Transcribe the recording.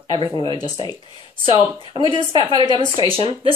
Everything that I just ate. So I'm going to do this FatFighter demonstration. This